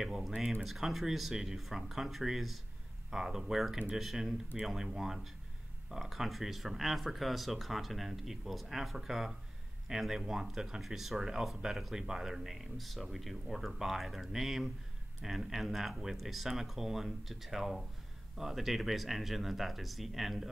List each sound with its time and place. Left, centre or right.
0.0 s speech: centre